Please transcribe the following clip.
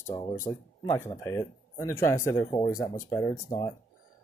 Like, I'm not going to pay it. And they're trying to say their quality is that much better. It's not.